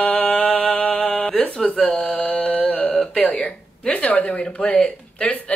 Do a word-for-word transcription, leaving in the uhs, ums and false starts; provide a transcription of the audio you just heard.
This was a failure. There's no other way to put it. There's